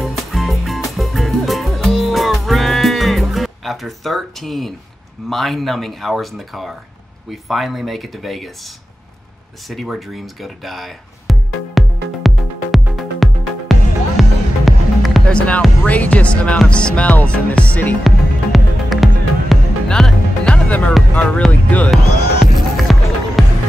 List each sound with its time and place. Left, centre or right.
0.0 s music: centre
5.3 s speech: centre
9.7 s speech: centre
12.7 s music: centre
15.2 s music: centre
18.0 s music: centre
19.9 s speech: centre
21.1 s music: centre
21.9 s music: centre